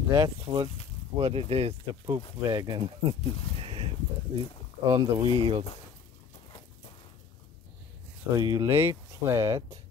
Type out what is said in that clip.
That's what it is, the poop wagon on the wheels. So you lay it flat.